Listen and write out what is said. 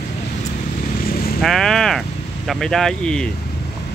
จำไม่ได้อีก